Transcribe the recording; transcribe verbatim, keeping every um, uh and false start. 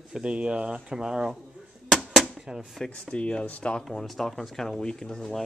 For the uh, Camaro. Kind of fixed the uh, stock one. The stock one's kind of weak and doesn't light.